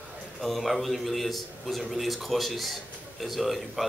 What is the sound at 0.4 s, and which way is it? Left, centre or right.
A man's voice, centre.